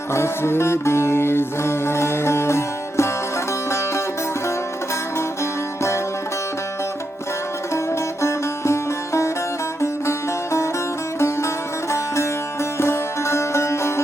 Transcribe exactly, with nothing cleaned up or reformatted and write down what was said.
Acı bize.